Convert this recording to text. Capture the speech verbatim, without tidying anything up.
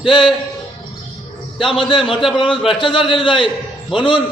ते त्यामध्ये मोठ्या प्रमाणात भ्रष्टाचार करीत आहेत. म्हणून.